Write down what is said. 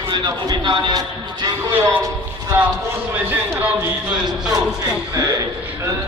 Na powitanie. Dziękuję za ósmy dzień drogi. To jest cud piękny.